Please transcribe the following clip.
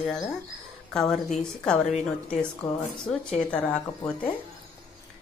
కదా, కవర్ తీసి కవర్ విని ఒత్తేసుకోవచ్చు చేత రాకపోతే.